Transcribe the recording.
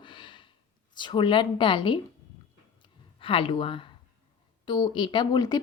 ছোলার ডালে হালুয়া। তো এটা বলতে।